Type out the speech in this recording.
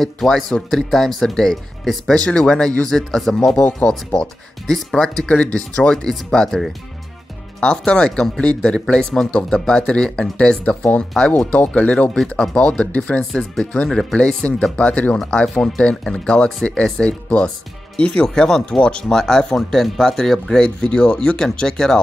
It twice or three times a day, especially when I use it as a mobile hotspot. This practically destroyed its battery. After I complete the replacement of the battery and test the phone, I will talk a little bit about the differences between replacing the battery on iPhone X and Galaxy S8 Plus. If you haven't watched my iPhone X battery upgrade video, you can check it out.